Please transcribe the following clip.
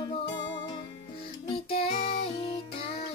を見ていた。